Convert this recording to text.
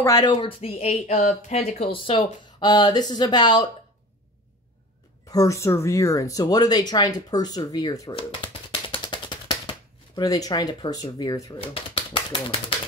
Right over to the Eight of Pentacles. So this is about perseverance. So what are they trying to persevere through? What are they trying to persevere through? What's going on here?